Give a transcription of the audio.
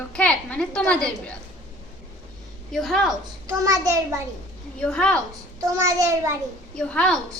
Cat মানে তোমাদের বিড়াল। Your house. তোমাদের বাড়ি। Your house. তোমাদের বাড়ি। Your house.